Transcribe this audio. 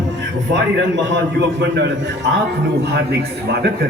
વાડી રંગમહાલ યુવક મંડળ આપનું હાર્દિક સ્વાગત કરે.